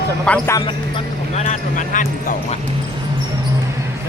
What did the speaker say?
ความจำมันผมว่าน่าประมาณ512อ่ะ